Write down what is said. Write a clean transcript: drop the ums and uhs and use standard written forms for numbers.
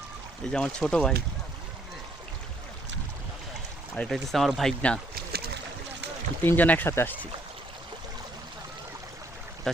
এই যে আমার ছোট ভাই, আর এটা হচ্ছে আমার ভাইগনা, তিনজন একসাথে আসছি। এটা।